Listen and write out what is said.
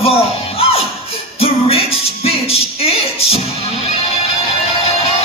All, the rich bitch itch.